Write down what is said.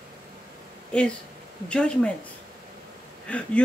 is judgments. You